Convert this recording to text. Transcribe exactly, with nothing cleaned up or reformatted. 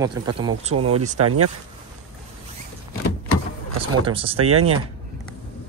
Смотрим потом, аукционного листа нет. Посмотрим состояние.